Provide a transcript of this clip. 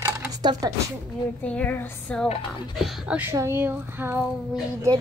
Stuff that shouldn't be there. So I'll show you how we did.